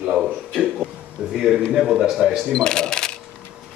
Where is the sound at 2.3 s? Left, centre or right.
Centre.